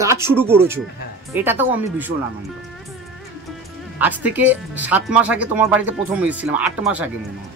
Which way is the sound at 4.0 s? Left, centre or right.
Centre.